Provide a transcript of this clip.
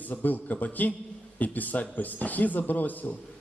Забыл кабаки и писать бы стихи забросил.